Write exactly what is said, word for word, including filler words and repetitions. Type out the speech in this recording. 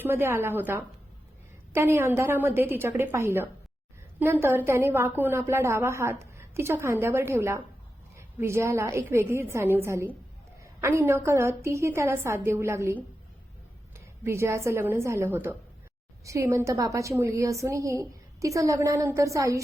मध्ये आला होता. त्याने अंधारामध्ये तिच्याकडे पाहिलं. नंतर त्याने वाकून आपला डावा हात तिच्या खांद्यावर ठेवला. विजयाला एक वेगळीच जाणीव झाली आणि नकळत तीही त्याला साथ देऊ लागली. विजयाचं लग्न झालं होतं. श्रीमंत बापाची मुलगी असूनही तिचं लग्नानंतरचं आयुष्य.